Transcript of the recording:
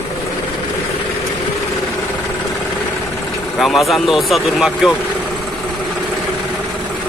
Ramazan'da olsa durmak yok.